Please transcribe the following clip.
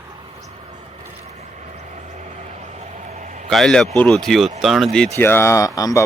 કાલે પૂરું થયું. 3 દી થી આ આંબા.